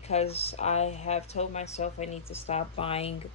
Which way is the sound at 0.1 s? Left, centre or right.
Centre.